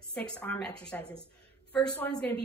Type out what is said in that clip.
6 arm exercises. First one is gonna be